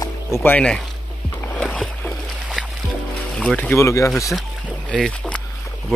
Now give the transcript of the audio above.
উপায় নাই, গৈ থাকিবলগীয়া হৈছে। এই।